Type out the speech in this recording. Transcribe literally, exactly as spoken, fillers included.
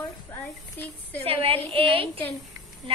Five, six, seven, eight, nine, ten.